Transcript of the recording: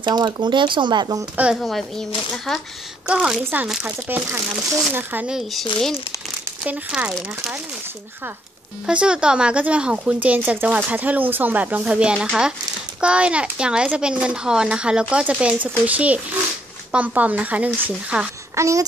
จังหวัดกรุงเทพส่งแบบลงส่งแบบ EMS นะคะ ก็ของที่สั่งนะคะจะเป็นถังน้ำผึ้งนะคะ1ชิ้น เป็นไข่นะคะ1ชิ้นค่ะพัสดุต่อมาก็จะเป็นของคุณเจนจากจังหวัดพัทลุงส่งแบบลงทะเบียนนะคะ ก็อย่างแรกจะเป็นเงินทอนนะคะ แล้วก็จะเป็นสกูชี่ ปอมๆนะคะ1ชิ้นค่ะ อันนี้ก็